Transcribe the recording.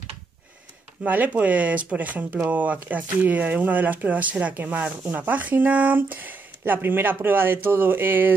¿Vale? Pues, por ejemplo, aquí una de las pruebas era quemar una página. La primera prueba de todo es